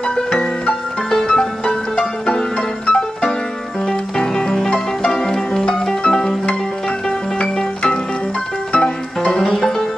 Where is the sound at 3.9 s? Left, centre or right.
Centre; by 9.3 s left.